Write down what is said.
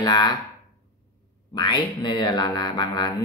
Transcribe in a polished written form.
Là 7 nên là bằng là.